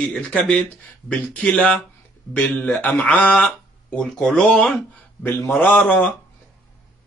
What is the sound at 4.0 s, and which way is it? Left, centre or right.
Speech, centre.